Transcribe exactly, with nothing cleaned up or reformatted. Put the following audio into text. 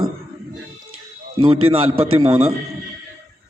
നൂറ്റി നാൽപ്പത്തി മൂന്ന്.